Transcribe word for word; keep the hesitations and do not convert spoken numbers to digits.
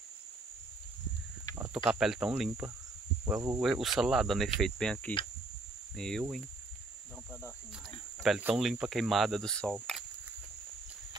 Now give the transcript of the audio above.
Eu tô com a pele tão limpa. O, o, o celular dando efeito bem aqui. Meu, hein? Dá um pedacinho mais. Pele tão limpa, queimada do sol.